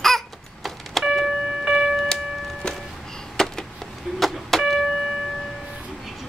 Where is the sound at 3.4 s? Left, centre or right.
Centre.